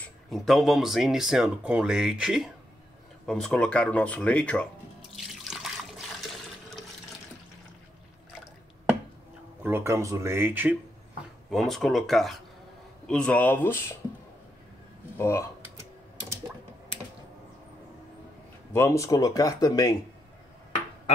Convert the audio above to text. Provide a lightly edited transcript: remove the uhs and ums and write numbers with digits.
Então vamos iniciando com leite. Vamos colocar o nosso leite, ó. Colocamos o leite. Vamos colocar os ovos, ó. Vamos colocar também a